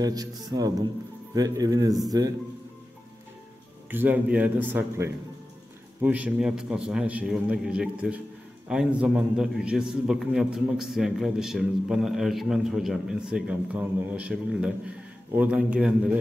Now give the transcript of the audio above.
Çıktısını alın ve evinizde güzel bir yerde saklayın. Bu işlemi yaptıktan sonra her şey yoluna girecektir. Aynı zamanda ücretsiz bakım yaptırmak isteyen kardeşlerimiz bana Ercüment Hocam Instagram kanalına ulaşabilirler. Oradan gelenlere